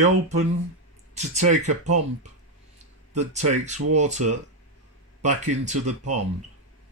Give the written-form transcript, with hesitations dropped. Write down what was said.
Open to take a pump that takes water back into the pond.